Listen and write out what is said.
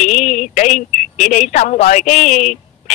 Chị đi xong rồi cái.